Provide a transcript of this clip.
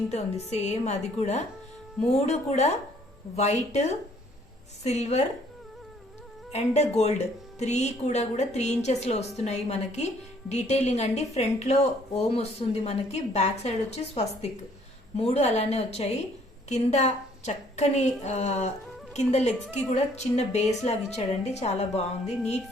ఉంది సేమ్ అది కూడా. మూడు కూడా white, silver and gold 3 కూడా 3 ఇంచెస్లో వస్తున్నాయి మనకి. డీటెయిలింగ్ అండి. ఫ్రంట్లో ఓం వస్తుంది మనకి, బ్యాక్ సైడ్ వచ్చి స్వస్తిక్. మూడు అలానే వచ్చాయి. కింద చక్కని కింద లెగ్స్కి కూడా చిన్న బేస్ లాగా ఇచ్చాడండి. చాలా బాగుంది, నీట్.